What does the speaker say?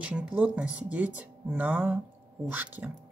Очень плотно сидеть на ушке.